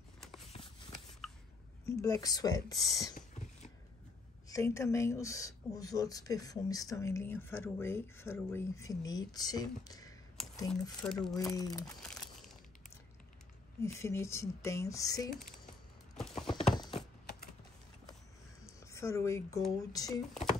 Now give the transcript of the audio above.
Black Suede. Tem também os outros perfumes também, linha Faraway, Faraway Infinite. Tem o Faraway Infinite Intense. Faraway Gold.